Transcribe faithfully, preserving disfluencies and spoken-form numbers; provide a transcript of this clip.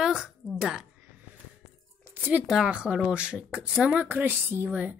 Да. Цвета хорошие, сама красивая.